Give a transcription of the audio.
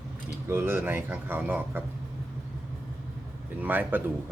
ปีกโรลเลอร์ในค้างคาวนอกครับ เป็นไม้ประดู่